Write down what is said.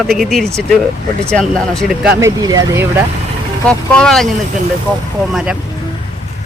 അപ്പുറത്തേക്ക് തിരിച്ചിട്ട് പൊട്ടിച്ച എന്താണ്, പക്ഷെ എടുക്കാൻ പറ്റിയില്ല. അതേ ഇവിടെ കൊക്കോ വളഞ്ഞു നിൽക്കുന്നുണ്ട്, കൊക്കോ മരം.